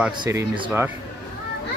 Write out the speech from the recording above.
Serimiz var.